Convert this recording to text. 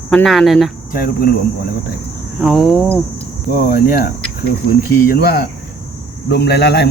มันนานเลยนะ ใช่ลูกปืนหลวมก่อนแล้วก็แตก โอ้ ก็อันเนี้ยคือฝืนขี่จนว่า ดมอะไรละลาย